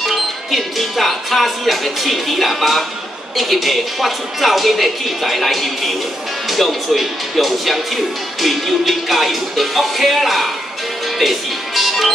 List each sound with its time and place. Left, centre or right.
0.0 s speech: centre
11.1 s music: centre